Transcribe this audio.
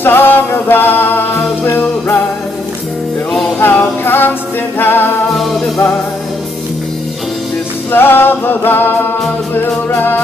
Song of ours will rise. Oh, how constant, how divine. This love of ours will rise.